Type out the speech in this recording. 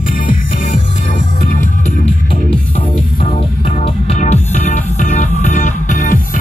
(no speech)